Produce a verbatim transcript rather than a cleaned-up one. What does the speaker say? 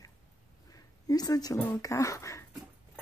You're such a little cow.